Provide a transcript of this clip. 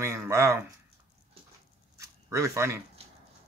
Mean, wow. Really funny.